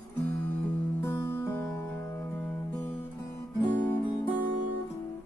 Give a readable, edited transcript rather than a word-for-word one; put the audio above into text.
(no speech)